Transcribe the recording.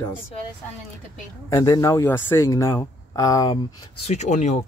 As well as underneath the pedal. And then now you are saying now, switch on your